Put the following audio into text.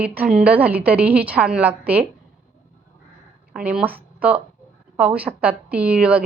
थंड झाली तरीही छान लागते. आणि मस्त पाहू शकता तीळ वगैरे.